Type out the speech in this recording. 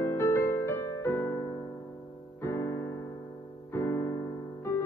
(no speech)